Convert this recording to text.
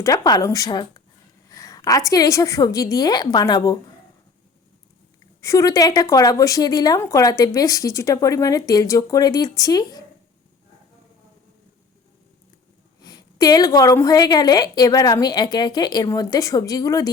পালং শাক। আজকের এইসব সবজি দিয়ে বানাবো। শুরুতে একটা কড়া বসিয়ে দিলাম। কড়াতে বেশ কিছুটা পরিমাণে তেল যোগ করে দিচ্ছি। তেল গরম হয়ে গেলে এবার আমি একে একে এর মধ্যে সবজিগুলো দিয়ে